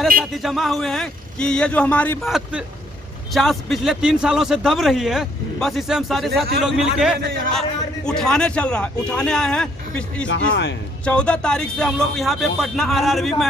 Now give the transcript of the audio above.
साथी जमा हुए हैं कि ये जो हमारी बात पिछले 3 सालों से दब रही है, बस इसे हम सारे साथी लोग मिलके उठाने चल रहा है, उठाने आए हैं। 14 तारीख से हम लोग यहाँ पे पटना RRB में।